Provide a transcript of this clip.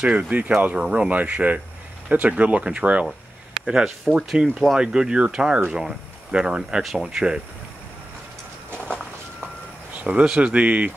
See, the decals are in real nice shape. It's a good looking trailer. It has 14 ply Goodyear tires on it that are in excellent shape. So this is the